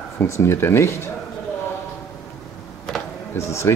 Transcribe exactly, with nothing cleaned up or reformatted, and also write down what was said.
Funktioniert er nicht. Ist es richtig.